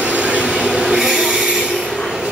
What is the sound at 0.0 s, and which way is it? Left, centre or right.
Train, right.